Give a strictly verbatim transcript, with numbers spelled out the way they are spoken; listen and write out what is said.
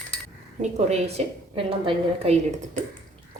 ഇനി കുറേശ്ശെ വെള്ളം ഇങ്ങനെ കയ്യിലെടുത്തിട്ട്.